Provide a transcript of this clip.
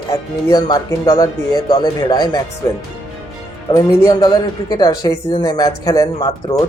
1 million মার্কিন dollar দিয়ে দলে ভেড়ায় ম্যাক্সওয়েলকে। তবে মিলিয়ন ডলারের ক্রিকেটার সেই সিজনে ম্যাচ খেলেন মাত্র